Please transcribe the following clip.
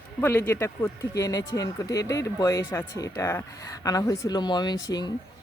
বলে যেটা কোত্থেকে এনেছেন, কোথায়, এটার বয়স আছে, এটা আনা হয়েছিল ময়মনসিংহ।